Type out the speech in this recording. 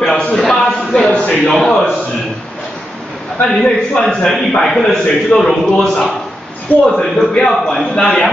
表示80克的水溶20，那你可以算成100克的水最多溶多少，或者你就不要管，就拿两。